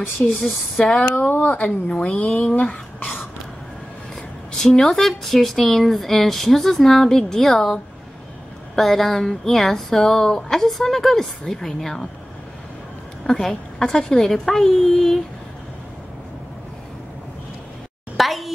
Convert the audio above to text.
She's just so annoying. She knows I have tear stains and she knows it's not a big deal. But yeah, so I just want to go to sleep right now. Okay, I'll talk to you later. Bye. Bye.